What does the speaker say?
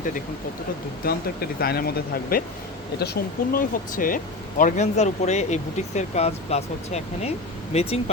দেখুন কতটা দুর্দান্ত একটা ডিজাইনের মধ্যে থাকবে। এটা সম্পূর্ণই হচ্ছে অর্গানজার উপরে এই বুটিক্সের কাজ, প্লাস হচ্ছে এখানে ম্যাচিং।